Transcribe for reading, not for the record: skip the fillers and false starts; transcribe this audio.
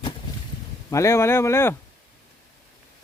มาเร็วมาเร็วมาเร็ว